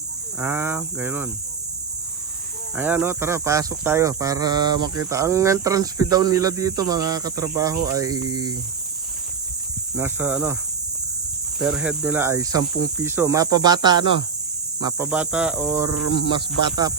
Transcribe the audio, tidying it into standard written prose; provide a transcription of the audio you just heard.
Ah, ganun. Ayan o, tara, pasok tayo para makita. Ang entrance fee daw nila dito, mga katrabaho, ay nasa ano, per head nila ay 10 piso. Mapabata ano, mapabata or mas bata pa.